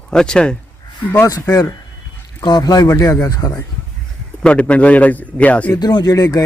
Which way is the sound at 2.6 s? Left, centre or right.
Left.